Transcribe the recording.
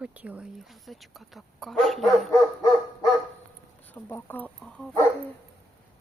Хотіла їсти. Козочка так кашляє. Собака гавкає.